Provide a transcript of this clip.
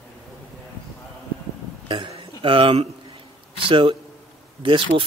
So this will